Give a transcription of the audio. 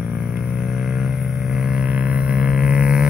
(no speech)